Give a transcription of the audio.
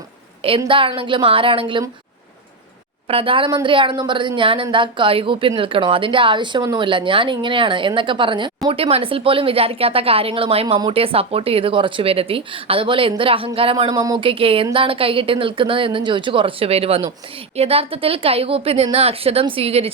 എന്താണെങ്കിലും ആരാണെങ്കിലും പ്രധാനമന്ത്രിയാണെന്നും പറഞ്ഞ് ഞാൻ എന്താ കൈകൂപ്പി നിൽക്കണോ, അതിന്റെ ആവശ്യമൊന്നുമില്ല, ഞാൻ ഇങ്ങനെയാണ് എന്നൊക്കെ പറഞ്ഞ് മമ്മൂട്ടി മനസ്സിൽ പോലും വിചാരിക്കാത്ത കാര്യങ്ങളുമായി മമ്മൂട്ടിയെ സപ്പോർട്ട് ചെയ്ത് കുറച്ച് പേരെത്തി. അതുപോലെ എന്തൊരു അഹങ്കാരമാണ് മമ്മൂക്കയ്ക്ക്, എന്താണ് കൈകെട്ടി നിൽക്കുന്നത് എന്നും ചോദിച്ചു കുറച്ച് പേര് വന്നു. യഥാർത്ഥത്തിൽ കൈകൂപ്പി നിന്ന് അക്ഷതം സ്വീകരിച്ച്.